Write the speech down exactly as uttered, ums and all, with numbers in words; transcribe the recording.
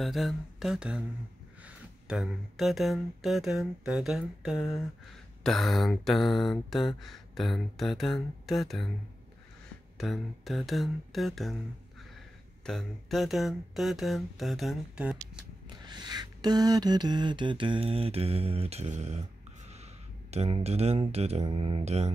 따단 따단 딴 따단 따단 따단 따 딴 딴 딴 딴 따단 따단 딴 따단 따단 딴 따단 따단 따단 따 따다다다다다다 딴 두단 두단.